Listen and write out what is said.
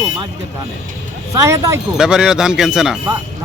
কম আজকের ধানের চাহিদাই কম। ব্যাপারীরা ধান কিনছে না।